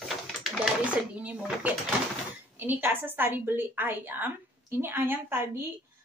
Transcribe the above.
Dari sedini mungkin ya. Ini Kak Ses tadi beli ayam. Ini ayam tadi.